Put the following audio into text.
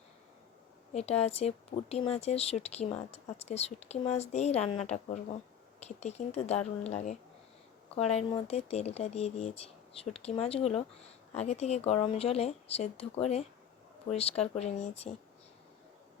এটা আছে পুঁটি মাছের শুটকি মাছ। আজকে শুটকি মাছ দিয়েই রান্নাটা করব। খেতে কিন্তু দারুণ লাগে। কড়াইয়ের মধ্যে তেলটা দিয়ে দিয়েছি। শুটকি মাছগুলো আগে থেকে গরম জলে সেদ্ধ করে পরিষ্কার করে নিয়েছি।